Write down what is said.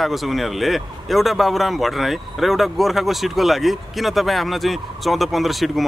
आएको छ उनीहरूले। एउटा बाबुराम भट्टराई र एउटा गोर्खाको सिटको लागि किन तपाईँ आफ्ना चाहिँ 14-15 सिट?